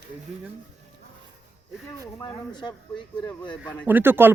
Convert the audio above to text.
উনি তো।